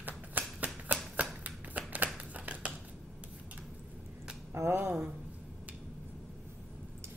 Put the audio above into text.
Oh.